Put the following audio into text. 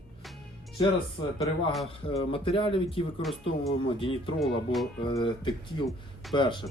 Ще раз, перевага матеріалів, які використовуємо, дінітрол або тектіл. Перше.